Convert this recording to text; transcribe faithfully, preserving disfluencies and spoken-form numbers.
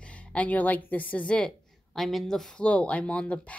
And you're like, this is it. I'm in the flow. I'm on the